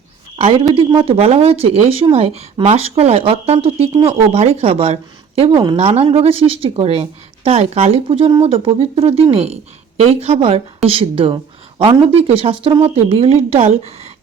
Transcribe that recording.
আয়ুর্বেদিক মতে বলা হয়েছে, এই সময় মাসকলাই অত্যন্ত তীক্ষ্ণ ও ভারী খাবার এবং নানান রোগের সৃষ্টি করে। তাই কালী পুজোর মতো পবিত্র দিনে এই খাবার নিষিদ্ধ। অন্যদিকে শাস্ত্রমতে বিউলির ডাল।